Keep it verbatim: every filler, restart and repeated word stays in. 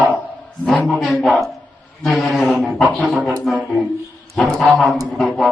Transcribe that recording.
ನೆಮ್ಮದಿಯಿಂದ ಮುಂದಿನ ದಿನಗಳಲ್ಲಿ ಪಕ್ಷ ಸಂಘಟನೆಯಲ್ಲಿ ಜನಸಾಮಾನ್ಯರಿಗೆ ಬೇಕಾದ.